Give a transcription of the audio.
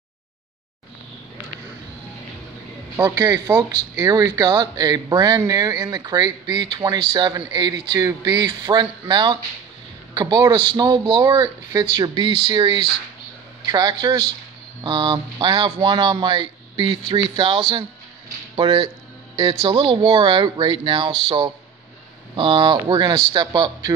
Okay folks, here we've got a brand new in the crate B2782B front mount Kubota snowblower. It fits your B series tractors. I have one on my B3000, but it's a little wore out right now, so we're gonna step up to